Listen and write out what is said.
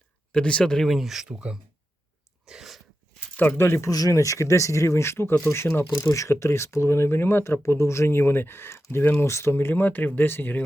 50 гривень штука. Так, далі пружиночки 10 гривень штука, товщина пруточка 3,5 мм, по довжині вони 90 мм, 10 гривень.